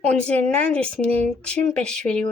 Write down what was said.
10 üzerinden resimlerin için 5 veriyorum.